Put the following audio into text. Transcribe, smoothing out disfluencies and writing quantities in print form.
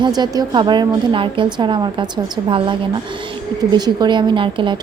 জাতীয় খাবারের মধ্যে নারকেল ছাড়া আমার কাছে হচ্ছে ভাল লাগে না। একটু বেশি করে আমি নারকেল অ্যাড।